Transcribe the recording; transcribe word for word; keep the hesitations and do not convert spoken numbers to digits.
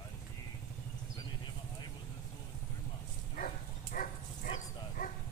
Wenn ich here I was so prima. Beautiful. Next time.